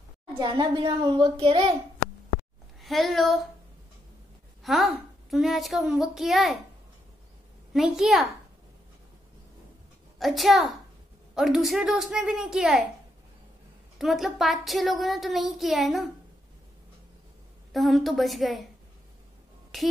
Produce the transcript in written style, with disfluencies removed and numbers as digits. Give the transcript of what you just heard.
जाना बिना होमवर्क के रे। हेलो, हाँ तूने आज का होमवर्क किया है? नहीं किया? अच्छा, और दूसरे दोस्त ने भी नहीं किया है, तो मतलब 5-6 लोगों ने तो नहीं किया है ना, तो हम तो बच गए।